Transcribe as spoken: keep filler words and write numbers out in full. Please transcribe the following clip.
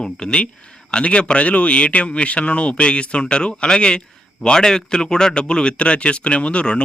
ఉంటుంది. అందుకే ప్రజలు ఏటీఎం మిషన్లను ఉపయోగిస్తూ ఉంటారు. అలాగే వాడే వ్యక్తులు కూడా డబ్బులు విత్డ్రా చేసుకునే ముందు రెండు.